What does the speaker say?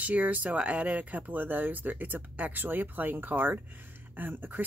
Year, so I added a couple of those. It's actually a playing card. A